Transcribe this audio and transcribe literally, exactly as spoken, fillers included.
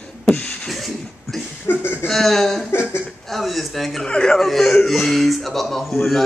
Uh, I was just thinking about days about my whole life.